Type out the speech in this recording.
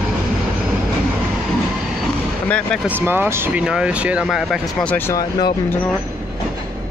I'm at Bacchus Marsh, if you noticed yet. I'm at Bacchus Marsh station tonight, Melbourne tonight.